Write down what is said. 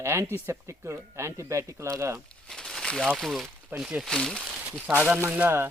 Antiseptic, antibiotic లాగా ఈ ఆకు పనిచేస్తుంది. ఇది సాధారణంగా